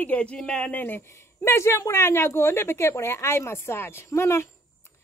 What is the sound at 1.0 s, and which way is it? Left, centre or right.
A woman's voice, left.